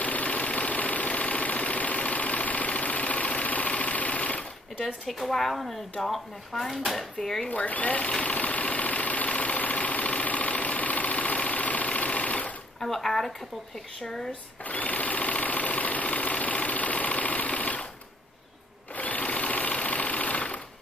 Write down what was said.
It does take a while on an adult neckline, but very worth it. I will add a couple pictures.